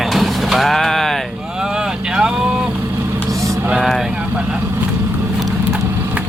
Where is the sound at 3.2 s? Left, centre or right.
Right.